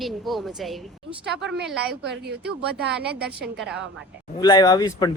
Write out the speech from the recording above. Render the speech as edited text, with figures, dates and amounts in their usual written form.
બહુ મજા આવી. ઇન્સ્ટા પર મેં લાઈવ કર્યું હતું બધાને દર્શન કરાવવા માટે. હું લાઈવ આવીશ પણ.